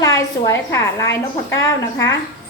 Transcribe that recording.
ลายสวยค่ะ ลายนพเก้านะคะ